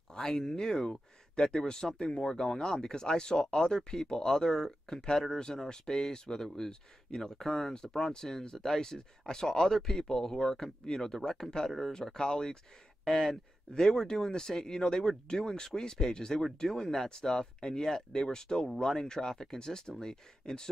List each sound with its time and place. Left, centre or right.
0.1 s speech: centre